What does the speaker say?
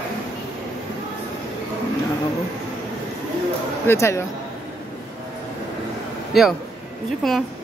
No. Look tight though. Yo, would you come on?